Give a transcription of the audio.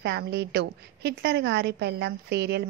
Family 2 Hitler Gari Pellam serial.